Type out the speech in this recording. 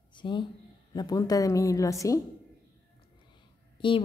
¿Sí? La punta de mi hilo así. Y